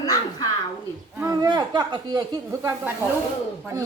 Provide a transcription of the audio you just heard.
ล่างขาวนี่ นั่นแหละจักกะเสียคิดคือกันกับ บัดลูก